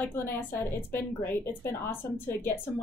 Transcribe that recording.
Like Lynnaia said, it's been great. It's been awesome to get some